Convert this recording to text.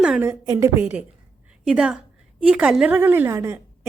എന്നാണ് എന്റെ പേര്. ഇതാ ഈ കല്ലറകളിലാണ്.